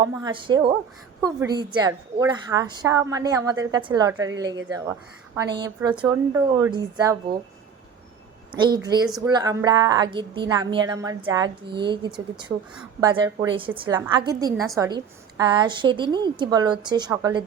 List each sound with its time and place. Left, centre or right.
0.1 s a woman's voice: centre
5.3 s a woman's voice: centre
8.5 s a woman's voice: centre